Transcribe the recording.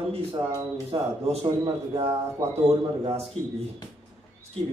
Bisa, mi sa, 2 or di mardugá, 4 or di mardugá, skibi. Skibi.